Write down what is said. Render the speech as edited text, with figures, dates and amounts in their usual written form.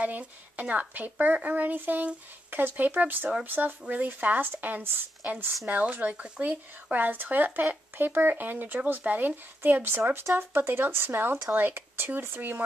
Bedding and not paper or anything, because paper absorbs stuff really fast and smells really quickly, whereas toilet paper and your gerbil's bedding, they absorb stuff, but they don't smell till like 2 to 3 more.